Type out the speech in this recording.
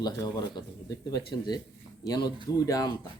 আল্লাহ বারাকাতুহু। দেখতে পাচ্ছেন যে ইয়ানো দুইটা আমতা।